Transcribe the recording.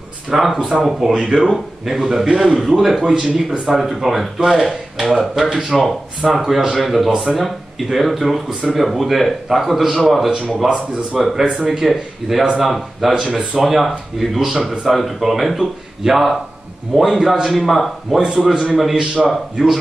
Stranku samo po lideru, nego da biraju ljude koji će njih predstavljati u parlamentu. To je praktično san koji ja želim da dosanjam i da u jednom trenutku Srbija bude takva država da ćemo glasati za svoje predstavnike i da ja znam da li će me Sonja ili Dušan predstavljati u parlamentu. Ja mojim građanima, mojim sugrađanima Niša, Južne